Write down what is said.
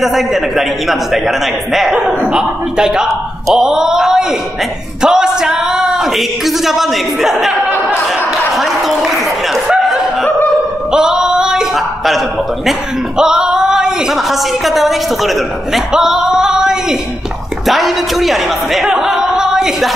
ださいみたいなくだり、今の時代やらないですね。あ、いたいた。おーい、ね、トシちゃん。 x ジャパンの X ですね。ハイトーンボイス好きなんですね。おーい。あ、彼女の元にね。おーい。まあまあ、走り方はね、人それぞれなんでね。おーい。だいぶ距離ありますね。おーい。